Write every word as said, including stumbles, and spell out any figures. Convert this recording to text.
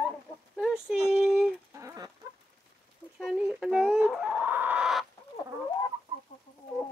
Lucy! You trying to eat my leg?